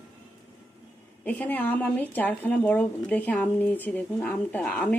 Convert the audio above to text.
এখানে আম আমি 4খানা বড় দেখে আম নিয়েছি। দেখুন আমে।